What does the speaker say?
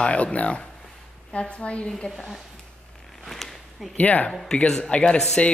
Child now. That's why you didn't get that. Like, Yeah, because I gotta save.